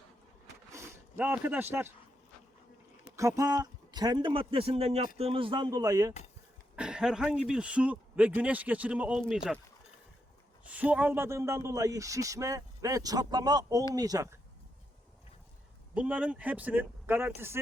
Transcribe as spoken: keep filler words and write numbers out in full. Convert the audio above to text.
Ve arkadaşlar, kapağı kendi maddesinden yaptığımızdan dolayı herhangi bir su ve güneş geçirimi olmayacak. Su almadığından dolayı şişme ve çatlama olmayacak. Bunların hepsinin garantisi.